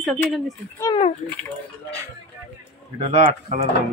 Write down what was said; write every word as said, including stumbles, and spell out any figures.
এটা হলো আট কালার।